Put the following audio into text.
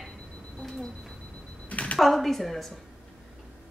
Oh, I look decent in this one.